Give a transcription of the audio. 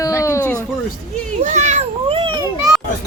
Mac and cheese first.